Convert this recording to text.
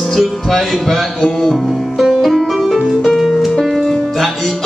To pay back all that he